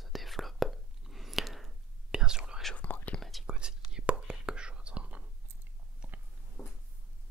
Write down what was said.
Se développe. Bien sûr, le réchauffement climatique aussi y est pour quelque chose.